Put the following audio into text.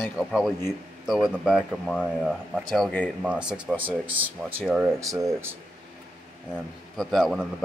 I'll probably throw it in the back of my my tailgate in my 6x6, my TRX6, and put that one in the